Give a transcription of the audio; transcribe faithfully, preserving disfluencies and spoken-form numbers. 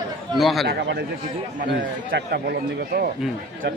নোয়াখালী। টাকা পাঠাইছে কিছু, মানে চারটা বলদ নিবে তো। হুম। চারটা।